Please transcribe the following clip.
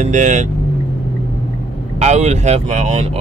And then I will have my own.